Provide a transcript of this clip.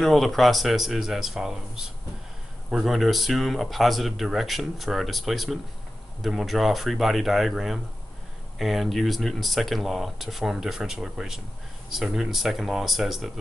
General, the process is as follows. We're going to assume a positive direction for our displacement. Then we'll draw a free body diagram and use Newton's second law to form a differential equation. So Newton's second law says that the